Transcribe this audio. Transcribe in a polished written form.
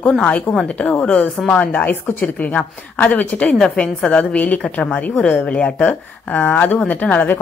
நாய்க்கும் வந்துட்டு ஒரு சும்மா இந்த ஐஸ் குச்சி இருக்கு இல்லையா, அதை வச்சுட்டு இந்த ஃபென்ஸ், அதாவது வேலி கட்டுற மாதிரி ஒரு விளையாட்டு. அது வந்துட்டு நல்லாவே.